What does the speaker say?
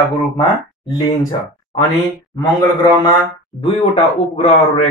रूपमा लिइन्छ। अनि मङ्गल ग्रहमा दुईवटा उपग्रहहरू।